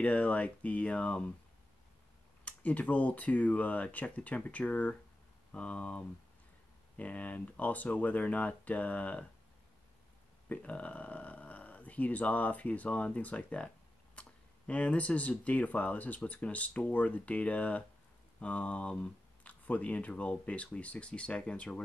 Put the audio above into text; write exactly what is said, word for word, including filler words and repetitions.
Like the um, interval to uh, check the temperature, um, and also whether or not uh, uh, the heat is off, heat is on, things like that. And this is a data file. This is what's gonna store the data um, for the interval, basically sixty seconds or whatever.